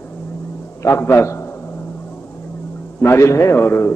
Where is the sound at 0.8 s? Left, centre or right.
Left.